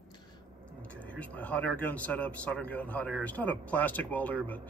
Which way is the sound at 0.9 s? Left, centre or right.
Centre.